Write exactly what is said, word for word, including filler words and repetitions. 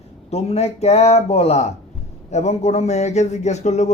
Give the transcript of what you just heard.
তুমনে ক্যা বলা, এবং কোনো মেয়েকে জিজ্ঞেস করলে।